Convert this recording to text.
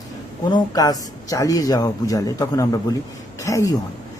কোনো কাজ চালিয়ে যাওয়া বুঝালে তখন আমরা বলি ক্যারি অন।